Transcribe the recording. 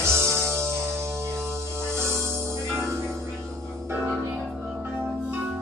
Yeah. Yeah. But it is experiential though. Indigo's a little more expensive.